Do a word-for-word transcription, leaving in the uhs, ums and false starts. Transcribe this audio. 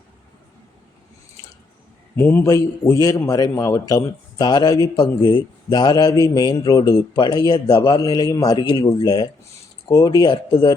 மும்பை உயர் மறை மாவட்டம் தாராவி பங்கு தாராவி மெயின் ரோடு பழைய தபால் நிலையம் அருகில் உள்ள கோடி அற்புதர்.